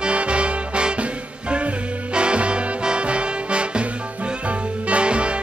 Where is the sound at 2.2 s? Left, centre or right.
Right.